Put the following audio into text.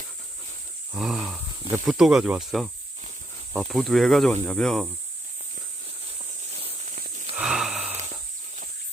아, 내 붓도 가져왔어. 아, 붓 왜 가져왔냐면,